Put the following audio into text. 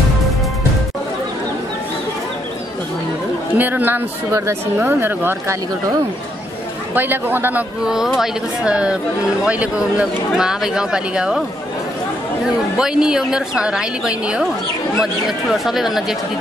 मेरो नाम सुवर्दा सिंह हो, मेरो घर कालीकोट हो। पहिलाको ओदानगु हो, अहिलेको महाबाई गाउँपालिका हो। बहिनी हो मेरो, राइली बहिनी हो। म ठुलो सबैभन्दा जेठी दिदी।